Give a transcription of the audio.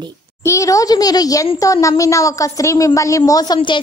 ఈ రోజు మీరు ఎంతో నమ్మిన ఒక స్త్రీ మిమ్మల్ని మోసం చేసి.